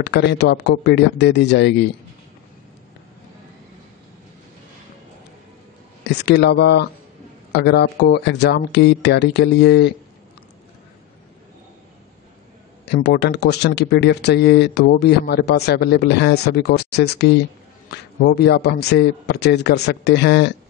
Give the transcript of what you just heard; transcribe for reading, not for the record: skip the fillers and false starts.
करें तो आपको पीडीएफ दे दी जाएगी। इसके अलावा अगर आपको एग्ज़ाम की तैयारी के लिए इम्पोर्टेंट क्वेश्चन की पीडीएफ चाहिए तो वो भी हमारे पास अवेलेबल हैं सभी कोर्सेज़ की, वो भी आप हमसे परचेज कर सकते हैं।